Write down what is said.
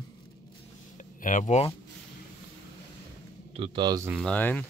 Evo 2009.